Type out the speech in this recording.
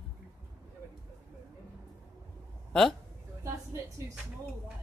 Huh? That's a bit too small, that.